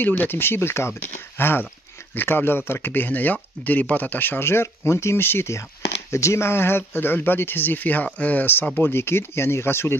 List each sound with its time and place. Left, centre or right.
0.0 s speech: left
6.1 s speech: left